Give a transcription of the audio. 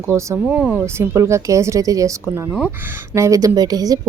కోసము సింపుల్గా కేసరి అయితే చేసుకున్నాను. నైవేద్యం పెట్టేసి.